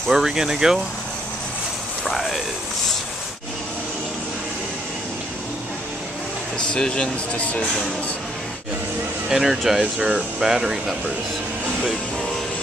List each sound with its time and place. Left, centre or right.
0.1 s speech: centre
2.0 s a sound: centre
6.7 s speech: left
7.6 s speech: centre
9.3 s speech: centre